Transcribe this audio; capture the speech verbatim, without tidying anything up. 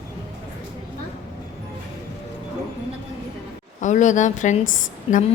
அவ்வளோதான் ஃப்ரெண்ட்ஸ். நம்ம.